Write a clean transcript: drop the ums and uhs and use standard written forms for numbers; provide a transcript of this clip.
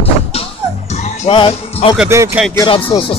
Right, Uncle Dave can't get up, so